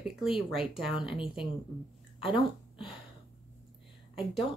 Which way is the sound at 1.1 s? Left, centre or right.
Centre.